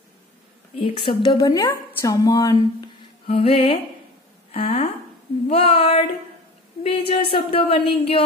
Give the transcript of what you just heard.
એક શબ્દ બન્યો ચમન. હવે આ વડ બીજો શબ્દ બની ગયો.